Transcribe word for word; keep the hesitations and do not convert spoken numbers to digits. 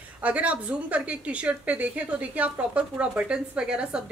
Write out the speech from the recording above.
अगर आप जूम करके एक टी शर्ट पे देखें तो देखिए आप प्रॉपर पूरा बटन्स वगैरह सब।